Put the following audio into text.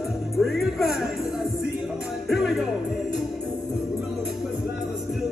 Bring it back. Here we go.